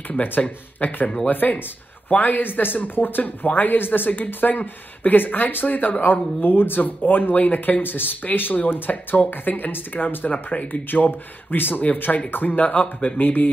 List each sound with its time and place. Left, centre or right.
0.4 s speech: left
6.4 s speech: left
7.1 s speech: left
10.3 s speech: left
10.7 s speech: left
11.8 s speech: left